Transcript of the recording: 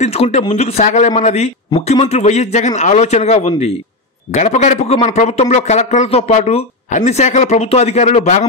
పట్టించుకుంటే ముందుకు సాగలేమన్నది ముఖ్యమంత్రి వైఎస్ జగన్ ఆలోచనగా ఉంది. గడప గడపకు మన ప్రభుత్వంలో కలెక్టర్లతో పాటు అన్ని శాఖల ప్రభుత్వ అధికారులు భాగం.